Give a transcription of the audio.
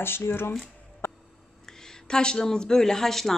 Başlıyorum. Taşlığımız böyle haşlandı.